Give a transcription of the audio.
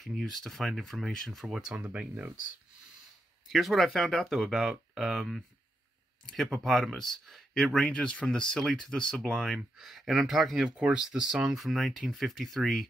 Can use to find information for what's on the banknotes. Here's what I found out, though, about Hippopotamus. It ranges from the silly to the sublime. And I'm talking, of course, the song from 1953,